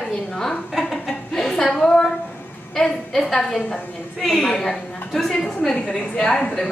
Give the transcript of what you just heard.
Bien, ¿no? El sabor está bien también. Sí. Con margarina. ¿Tú sientes una diferencia entre